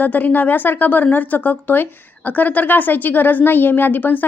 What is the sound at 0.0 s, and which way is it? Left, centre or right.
Speech, left.